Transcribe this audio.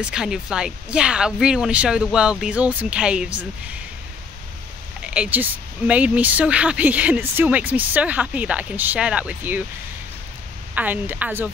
This kind of like, yeah, I really want to show the world these awesome caves, and it just made me so happy, and it still makes me so happy that I can share that with you. And as of